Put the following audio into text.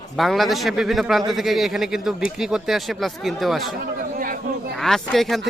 বাংলাদেশের বিভিন্ন প্রান্ত থেকে এখানে কিন্তু বিক্রি করতে আসে, প্লাস কিনতেও আসে। আজকে এখান থেকে।